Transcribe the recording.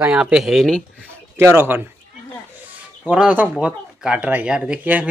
यहाँ पे है ही नहीं। क्या रोहन, कोरोना तो बहुत काट रहा है यार। देखिए।